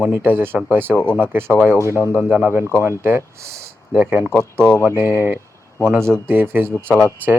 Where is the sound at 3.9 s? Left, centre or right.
Right.